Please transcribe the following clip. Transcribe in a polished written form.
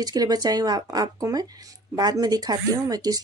के लिए बचाई हूँ आपको मैं बाद में दिखाती हूँ मैं किस।